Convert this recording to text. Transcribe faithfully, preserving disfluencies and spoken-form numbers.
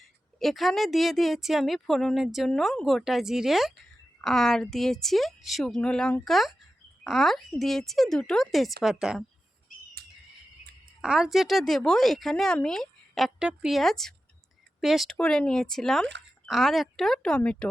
এখানে দিয়ে দিয়েছি আমি ফোড়নের জন্য গোটা জিরে, আর দিয়েছি শুকনো লঙ্কা, আর দিয়েছি দুটো তেজপাতা। আর যেটা দেব, এখানে আমি একটা পেঁয়াজ পেস্ট করে নিয়েছিলাম আর একটা টমেটো।